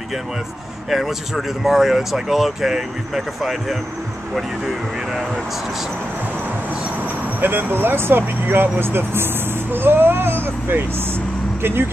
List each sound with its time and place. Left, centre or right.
0.8 s speech: centre
7.3 s speech: right